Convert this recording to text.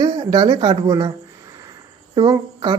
ডালে কাটবো না। এবং।